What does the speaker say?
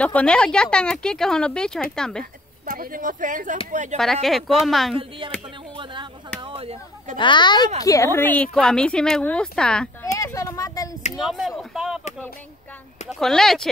Los conejos ya están aquí, que son los bichos, ahí están, ¿ves? Vamos sin ofensas, pues. Yo para que se coman. El día me tomé un jugo de naranja con zanahoria. Ay, qué rico, a mí sí me gusta. Eso es lo más delicioso. No me gustaba porque me encanta. Con leche.